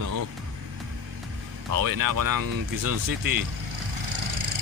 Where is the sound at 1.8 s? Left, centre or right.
Right.